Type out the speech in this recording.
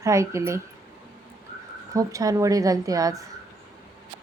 Fry केले. खूप छान वडे झाले ते आज.